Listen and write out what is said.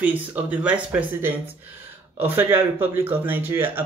Office of the Vice President of Federal Republic of Nigeria.